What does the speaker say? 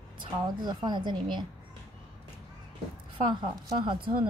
槽子放在这里面，放好之后呢。